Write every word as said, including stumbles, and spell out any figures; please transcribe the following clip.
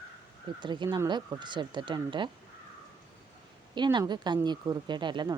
ഇത്രയ്ക്കും നമ്മൾ പൊട്ടിച്ചെടുത്തിട്ടുണ്ട്. ഇനി നമുക്ക് കഞ്ഞിക്കൂർക്കയുടെ ഇല.